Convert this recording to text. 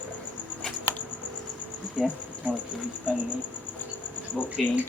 Okay, katong latui pani. Booking.